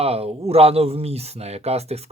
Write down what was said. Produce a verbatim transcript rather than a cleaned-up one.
Урановмісна, якась, так.